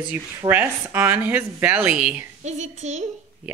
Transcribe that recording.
You press on his belly. Is it two?